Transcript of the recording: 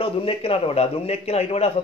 දුන්න එක්කෙනාට වඩා දුන්න එක්කෙනා ඊට වඩා.